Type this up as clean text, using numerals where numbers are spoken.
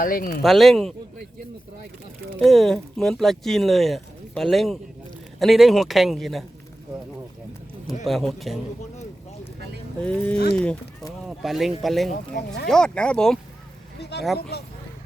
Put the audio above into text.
ปลาเล้ง เออเหมือนปลาจีนเลยอ่ะปลาเล้ง อันนี้ได้หัวแข็งกินนะ ปลาหัวแข็ง เอออ๋อปลาเล้งปลาเล้งยอดนะครับผม ครับ